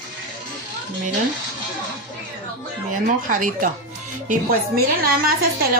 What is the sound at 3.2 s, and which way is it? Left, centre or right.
Speech, right.